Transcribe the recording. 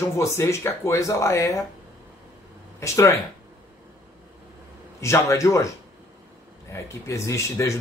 Vocês que a coisa ela é estranha. E já não é de hoje. A equipe existe desde